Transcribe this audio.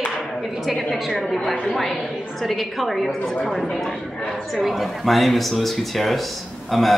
If you take a picture, it'll be black and white. So to get color, you have to use a color filter. So we did that. My name is Luis Gutierrez. I'm a